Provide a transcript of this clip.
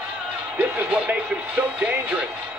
This is what makes him so dangerous.